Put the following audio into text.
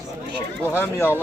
Bak, bu hem yağlı.